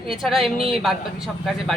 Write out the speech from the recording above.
এছাড়া এমনি বাদবাকি সব কাজে।